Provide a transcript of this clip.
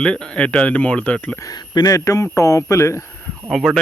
ഏറ്റവും അതിന്റെ മുകളിലത്തെ തട്ടിൽ. പിന്നെ ഏറ്റവും ടോപ്പിൽ അവിടെ.